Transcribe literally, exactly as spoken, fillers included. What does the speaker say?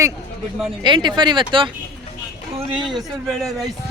Good morning. ಏನು tiffin ಇವತ್ತು? ಪೂರಿ, ಹೆಸರು ಬೇಳೆ ರೈಸ್.